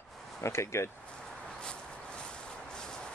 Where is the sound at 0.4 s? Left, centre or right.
Left.